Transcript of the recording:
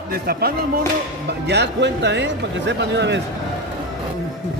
Destapando el mono, ya cuenta, para que sepan de una vez.